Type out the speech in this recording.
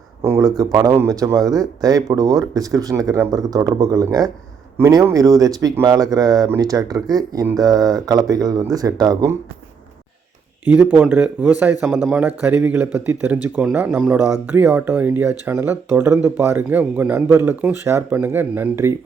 உங்களுக்கு பணமும் மிச்சமாகுது. தேவைப்படுவோர் டிஸ்கிரிப்ஷனில் இருக்கிற நம்பருக்கு தொடர்பு கொள்ளுங்கள். மினிமம் 20 ஹெச்பிக்கு மேலே இருக்கிற மினி டிராக்டருக்கு இந்த கலப்பைகள் வந்து செட் ஆகும். இது போன்று விவசாய சம்பந்தமான கருவிகளை பற்றி தெரிஞ்சுக்கோன்னா நம்மளோட அக்ரி ஆட்டோ இந்தியா சேனலை தொடர்ந்து பாருங்கள். உங்கள் நண்பர்களுக்கும் ஷேர் பண்ணுங்கள். நன்றி.